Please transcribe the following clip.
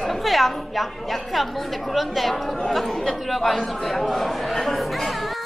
평소에 야채 안 먹는데 그런데 국 같은 데 들어가 있는 거 야채.